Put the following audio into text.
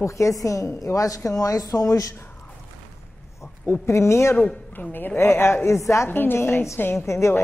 Porque, assim, eu acho que nós somos o primeiro. Primeiro exatamente, entendeu?